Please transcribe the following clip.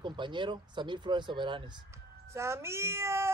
Compañero Samir Flores Soberanes. ¡Samir!